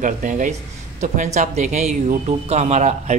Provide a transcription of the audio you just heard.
करते हैं गाइस। तो फ्रेंड्स आप देखें यूट्यूब का हमारा।